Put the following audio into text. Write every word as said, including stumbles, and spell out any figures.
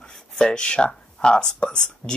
Fecha aspas.